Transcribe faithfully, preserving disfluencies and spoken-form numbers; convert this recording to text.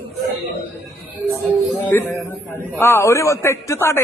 ആ ഒരു തെറ്റ് തട.